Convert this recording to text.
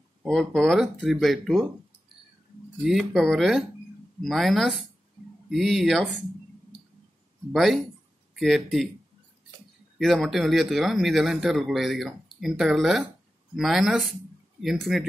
Whole power 3 by 2 e power minus EF by KT. இதை மட்டும் வெளியே எடுத்துக்கிறோம், மீதெல்லாம் இன்டகரலுக்குள்ளே எழுதிக்கிறோம். இன்டகரலில் மைனஸ் இன்ஃபினிட்டி.